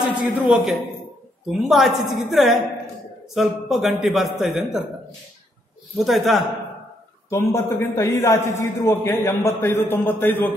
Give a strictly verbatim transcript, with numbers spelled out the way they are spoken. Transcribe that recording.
ಆಚೀಚೆಗಿದ್ರು okay, ತುಂಬಾ ಆಚೀಚೆಗಿದ್ರೆ ಸ್ವಲ್ಪ ಗಂಟಿ ಬಾರಿಸ್ತಾ ಇದೆ ಅಂತ ಅರ್ಥ. ಗೊತ್ತಾಯ್ತಾ? ತೊಂಬತ್ತಕ್ಕಿಂತ ಐದು ಆಚೀಚೆಗಿದ್ರು ಓಕೆ, ಎಂಬತ್ತೈದು ತೊಂಬತ್ತೈದು ಓಕೆ.